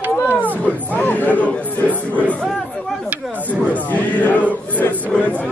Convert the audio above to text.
Sikwenzile lokhu sesikwenzile. Sikwenzile lokhu sesikwenzile.